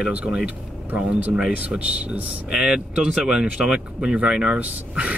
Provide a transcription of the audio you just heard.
I was going to eat prawns and rice, which is, it doesn't sit well in your stomach when you're very nervous.